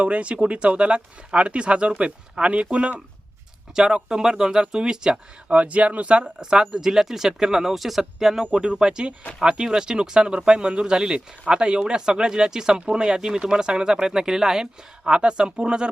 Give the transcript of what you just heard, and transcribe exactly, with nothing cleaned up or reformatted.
चौऱ्याऐंशी कोटी चौदा लाख अडतीस हजार रुपये आणि एकूण चार ऑक्टोबर दोन हजार चोवीसच्या जी आरनुसार सात जिल्ह्यातील शेतकऱ्यांना नऊशे सत्त्याण्णव कोटी रुपयाची अतिवृष्टी नुकसान भरपाई मंजूर झालेली आहे. आता एवढ्या सगळ्या जिल्ह्याची संपूर्ण यादी मी तुम्हाला सांगण्याचा प्रयत्न केलेला आहे. आता संपूर्ण जर.